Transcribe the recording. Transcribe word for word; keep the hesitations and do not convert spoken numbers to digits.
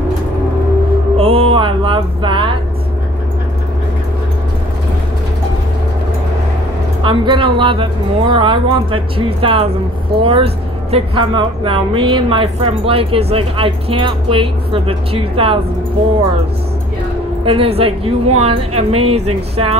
Oh, I love that. I'm gonna love it more. I want the two thousand fours to come out now. Me and my friend Blake is like, I can't wait for the two thousand fours. Yeah. And it's like, you want amazing sound.